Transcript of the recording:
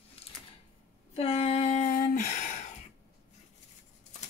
Then